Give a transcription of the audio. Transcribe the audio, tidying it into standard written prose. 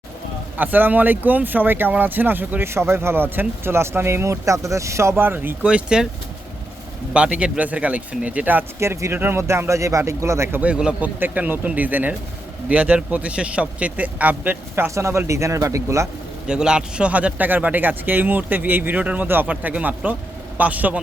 আসসালামু আলাইকুম, সবাই কেমন আছেন? আশা করি সবাই ভালো আছেন। চলে আসলাম এই মুহূর্তে আপনাদের সবার রিকোয়েস্টের বাটিকের ড্রেসের কালেকশন নিয়ে, যেটা আজকের ভিডিওটার মধ্যে আমরা যে বাটিকগুলো দেখাবো এগুলো প্রত্যেকটা নতুন ডিজাইনের, 2025-এর সবচেয়ে আপডেট ফ্যাশনেবল ডিজাইনের বাটিকগুলো, যেগুলো 800 হাজার টাকার বাটিক আজকে এই মুহূর্তে এই ভিডিওটার মধ্যে অফার থাকবে মাত্র 550।